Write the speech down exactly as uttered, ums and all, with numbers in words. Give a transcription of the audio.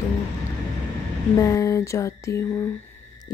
तो मैं जाती हूँ।